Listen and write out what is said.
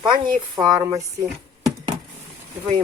Компанії Фармасі.